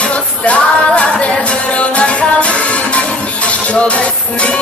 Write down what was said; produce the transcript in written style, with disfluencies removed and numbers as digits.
Стала де грона калини, що весни.